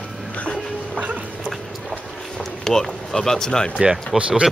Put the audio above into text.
What about tonight? Yeah. What's the